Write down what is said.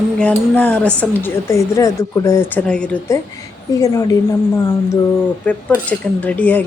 ನಮಗೆ ಅನ್ನ ರಸಂ ಜೊತೆ ಇದ್ದರೆ ಅದು ಕೂಡ ಚೆನ್ನಾಗಿರುತ್ತೆ. ಈಗ ನೋಡಿ, ನಮ್ಮ ಒಂದು ಪೆಪ್ಪರ್ ಚಿಕನ್ ರೆಡಿಯಾಗಿ.